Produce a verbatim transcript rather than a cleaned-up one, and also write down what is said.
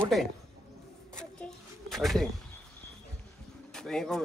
कुठे? अटे. तो हे.